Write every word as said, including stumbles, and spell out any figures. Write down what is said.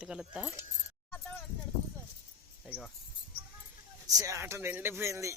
కలుద్దా. ఇగో చేట నిండిపోయింది.